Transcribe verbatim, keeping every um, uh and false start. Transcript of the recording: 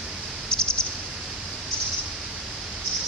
(no speech)